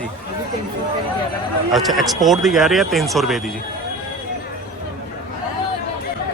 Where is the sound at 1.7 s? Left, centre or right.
Centre.